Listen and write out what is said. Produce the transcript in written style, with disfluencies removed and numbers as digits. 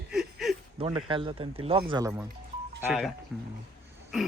दोंड खायला जात आणि ते लॉक झाला मग. हा का? हम्म.